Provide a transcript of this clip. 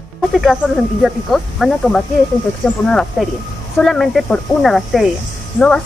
En este caso, los antibióticos van a combatir esta infección por una bacteria, solamente por una bacteria. No va a